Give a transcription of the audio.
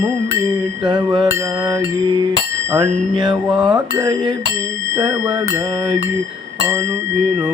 மீட்டவராகி அந்நிய வார்த்தையை மீட்டவராகி அனுதினம்.